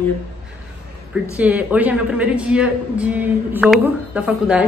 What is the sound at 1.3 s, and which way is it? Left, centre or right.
A man's voice, centre.